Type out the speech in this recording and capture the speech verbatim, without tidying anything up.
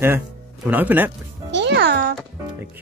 Yeah. Do you want to open it? Yeah. Okay.